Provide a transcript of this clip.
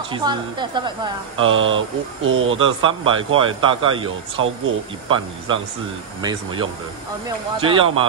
其实对300块啊。我的300块大概有超过一半以上是没什么用的。哦，没有挖到。就要么。